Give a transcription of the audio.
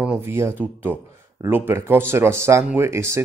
Via tutto, lo percossero a sangue e se